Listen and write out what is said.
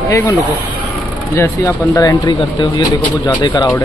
एक मिनट रुको, जैसे ही आप अंदर एंट्री करते हो, ये देखो कुछ ज़्यादा ही क्राउड।